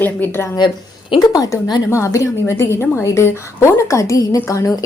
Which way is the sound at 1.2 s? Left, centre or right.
Left.